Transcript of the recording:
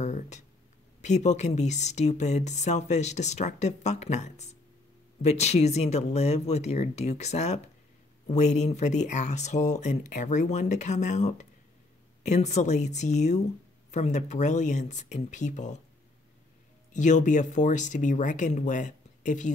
People can be stupid, selfish, destructive fucknuts. But choosing to live with your dukes up, waiting for the asshole in everyone to come out, insulates you from the brilliance in people. You'll be a force to be reckoned with if you